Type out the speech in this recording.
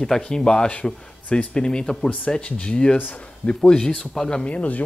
Tá aqui embaixo, você experimenta por 7 dias, depois disso paga menos de